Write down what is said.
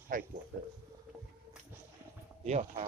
泰国的，也有台。